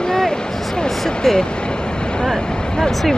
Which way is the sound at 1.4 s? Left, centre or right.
Left.